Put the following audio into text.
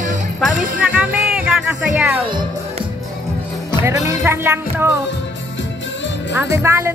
Pawis na kami, kakasayaw. Pero minsan lang to. Happy Valentine's.